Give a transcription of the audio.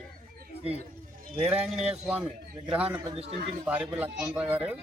శ్రీ వీరాంజనేయ స్వామి విగ్రహాన్ని ప్రతిష్ఠించింది పారేపల్లి లక్ష్మణరావు గారు.